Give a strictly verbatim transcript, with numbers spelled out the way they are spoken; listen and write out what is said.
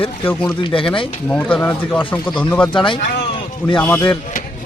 কেউ কোনোদিন দেখে নাই। মমতা ব্যানার্জিকে অসংখ্য ধন্যবাদ জানাই, উনি আমাদের।